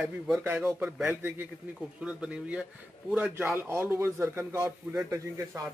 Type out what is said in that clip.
Heavy work आएगा। ऊपर belt देखिए कितनी खूबसूरत बनी हुई है, पूरा जाल all over zircon का और पूरा टचिंग के साथ।